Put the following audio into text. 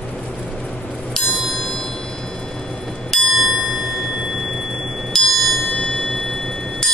(no speech)